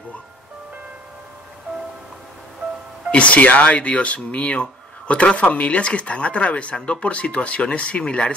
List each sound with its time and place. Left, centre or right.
3.1 s speech: left